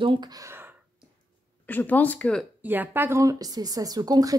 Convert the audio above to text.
Donc, je pense qu'il n'y a pas grand... Ça se concrétise.